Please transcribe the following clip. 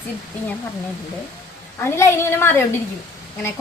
ഇരുത്തി ഞാൻ പറഞ്ഞിട്ടുണ്ട്. അതിന് ലൈൻ ഇങ്ങനെ മാറിയോണ്ടിരിക്കും ഇങ്ങനെ.